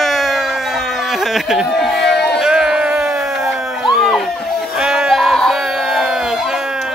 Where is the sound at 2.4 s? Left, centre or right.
Centre.